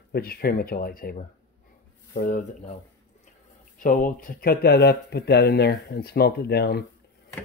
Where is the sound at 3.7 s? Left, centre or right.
Left.